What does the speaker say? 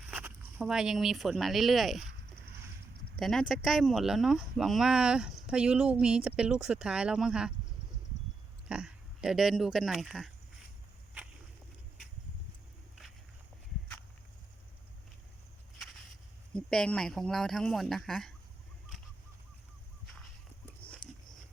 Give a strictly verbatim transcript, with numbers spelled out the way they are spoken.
เพราะว่ายังมีฝนมาเรื่อยๆ แต่น่าจะใกล้หมดแล้วเนาะหวังว่าพายุลูกนี้จะเป็นลูกสุดท้ายแล้วมั้งคะ ค่ะ เดี๋ยวเดินดูกันหน่อยค่ะ นี่แปลงใหม่ของเราทั้งหมดนะคะ